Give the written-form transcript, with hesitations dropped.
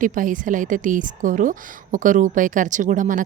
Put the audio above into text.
పైసలు అయితే తీసుకోరు. ఒక రూపాయి ఖర్చు కూడా మనకు.